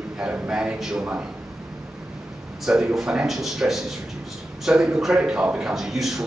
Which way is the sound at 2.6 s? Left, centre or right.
Centre.